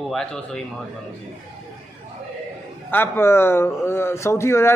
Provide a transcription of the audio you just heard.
વાંચો છો એ મહત્ત્વનું છે. આપ સૌથી વધારે.